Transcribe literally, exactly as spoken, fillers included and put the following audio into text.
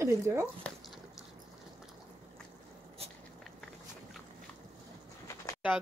Baby girl. Dog.